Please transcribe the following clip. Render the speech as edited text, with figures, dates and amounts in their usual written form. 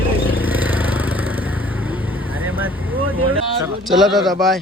चला दादा, बाय.